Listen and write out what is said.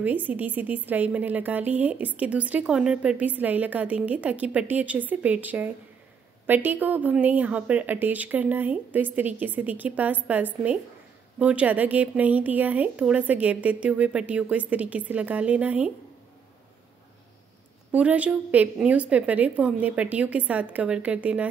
हुए सीधी सीधी सिलाई मैंने लगा ली है। इसके दूसरे कॉर्नर पर भी सिलाई लगा देंगे ताकि पट्टी अच्छे से बैठ जाए। पट्टी को अब हमने यहाँ पर अटैच करना है। तो इस तरीके से देखिए पास पास में बहुत ज़्यादा गैप नहीं दिया है, थोड़ा सा गैप देते हुए पट्टियों को इस तरीके से लगा लेना है। पूरा जो न्यूज़पेपर है वो हमने पट्टियों के साथ कवर कर देना।